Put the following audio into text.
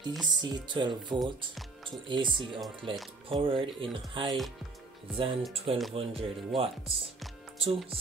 DC 12 volt to AC outlet powered in high than 1200 watts to